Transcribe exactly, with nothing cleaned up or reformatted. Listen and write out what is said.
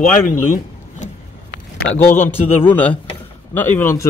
Wiring loom that goes onto the runner, not even onto.